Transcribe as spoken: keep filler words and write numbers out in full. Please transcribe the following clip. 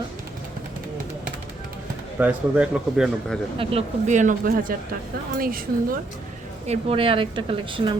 Price পড়বে এক লক্ষ বিরানব্বই হাজার। এক লক্ষ বিরানব্বই হাজার টাকা, অনেক সুন্দর। এরপরে আরেকটা কালেকশন।